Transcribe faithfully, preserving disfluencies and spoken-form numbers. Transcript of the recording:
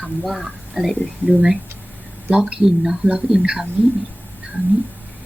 คำว่าอะไรเอ่ยดูไหม login เนาะ login คำนี้นี่คำนี้